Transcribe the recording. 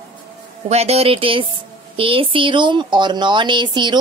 Whether it is AC room or non-AC room.